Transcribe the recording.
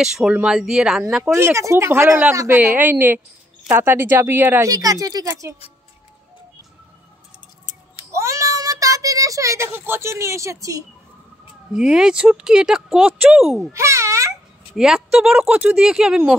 শোল মাছ দিয়ে রান্না করলে খুব ভালো লাগবে। এই নে, তাড়াতাড়ি যাবি আর আসবি। ঠিক আছে, ঠিক আছে। ও মা, ও মা, তাড়াতাড়ি এসো, এই দেখো কচু নিয়ে এসেছি। এই ছুটকি, এটা কচু? হ্যাঁ। এত বড় কচু দিয়ে কি আমি